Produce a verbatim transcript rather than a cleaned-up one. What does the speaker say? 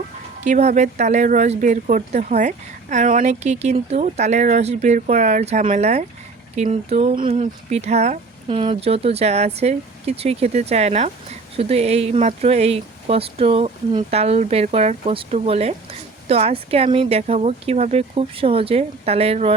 কিভাবে তালের রস বের করতে হয়। আর অনেকেই কিন্তু তালের রস বের করার ঝামেলায় কিন্তু পিঠা যত যা আছে কিছুই খেতে চায় না, শুধু এই মাত্র এই কষ্ট, তাল বের করার কষ্ট বলে। তো আজকে আমি দেখাবো কিভাবে খুব সহজে তালের রস।